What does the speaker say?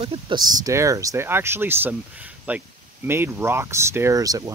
Look at the stairs. They actually some like made rock stairs at one.